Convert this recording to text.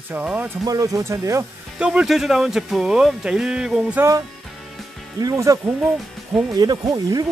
자, 정말로 좋은 차인데요. WT에서 나온 제품. 자, 104 104 000 얘는 019.